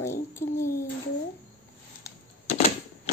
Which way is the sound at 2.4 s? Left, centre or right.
Left.